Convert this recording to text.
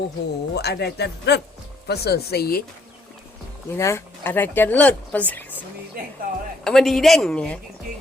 โอ้โห อะไรจะเลิศประเสริฐศรี นี่นะ อะไรจะเลิศประเสริฐศรี มีเด้งต่อเลย มันดีเด้งเนี่ย จริง